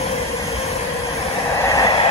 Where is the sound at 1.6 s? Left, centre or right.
Centre.